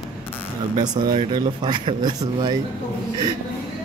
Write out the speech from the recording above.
আর বেচারা এটা হলো পারভেজ ভাই।